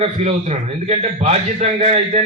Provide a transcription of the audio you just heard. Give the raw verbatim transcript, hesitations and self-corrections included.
Feel అవుతున్నాను. ఎందుకంటే బాధ్యతంగా అయితే.